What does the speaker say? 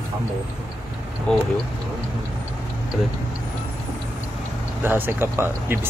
Tá morto. Morreu. Cadê? Tava sem capa.